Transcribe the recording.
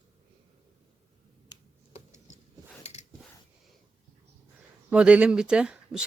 Modelim bitti. Bu.